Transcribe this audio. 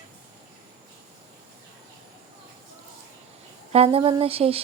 রান্নাবান্না শেষে।